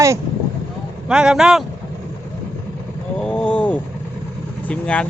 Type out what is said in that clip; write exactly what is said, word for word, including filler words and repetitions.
มากับน้อง โอ้ ทีมงาน